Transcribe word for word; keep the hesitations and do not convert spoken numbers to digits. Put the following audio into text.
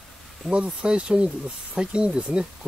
まず最初に、先にですね、こ